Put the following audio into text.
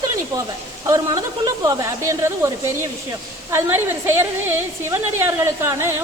நீ போவ, அவர் மனதுக்குள்ள போவ அப்படின்றது ஒரு பெரிய விஷயம். அது மாதிரி இவர் செய்யறது சிவனடியார்களுக்கான.